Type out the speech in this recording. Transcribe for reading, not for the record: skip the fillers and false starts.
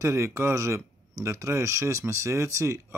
Baterije kaže da traje 6 meseci.